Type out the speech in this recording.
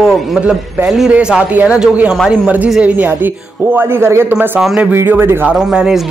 मतलब पहली रेस आती है ना जो कि हमारी मर्जी से भी नहीं आती, वो वाली करके तुम्हें सामने वीडियो पे दिखा रहा हूँ। मैंने इस